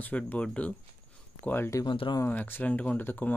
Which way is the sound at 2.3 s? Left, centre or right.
Left.